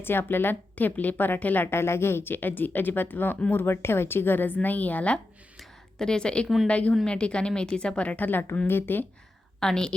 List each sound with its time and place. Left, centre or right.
0.0 s a woman's voice: left
1.6 s speech: left
3.5 s speech: left
6.0 s a woman's voice: centre; by 9.0 s left
9.6 s a woman's voice: centre